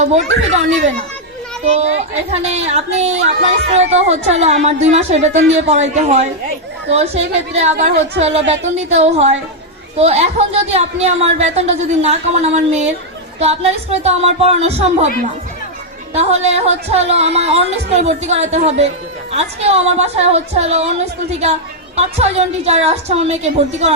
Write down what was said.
ভর্তি ফিটাও নিবে না। তো এখানে আপনি আপনার স্কুলে তো হচ্ছে হলো আমার 2 মাসের বেতন দিয়ে পড়াইতে হয়, তো সেই ক্ষেত্রে আবার হচ্ছে হলো বেতন দিতেও হয়। তো এখন যদি আপনি আমার বেতনটা যদি না কমান আমার মেয়ের, তো আপনার স্কুলে তো আমার পড়ানো সম্ভব না। তাহলে হচ্ছে হলো আমার অন্য স্কুলে ভর্তি করাতে হবে। আজকেও আমার বাসায় হচ্ছে হলো অন্য স্কুল থেকে 5-6 জন টিচার আসছে আমার মেয়েকে ভর্তি করানোর।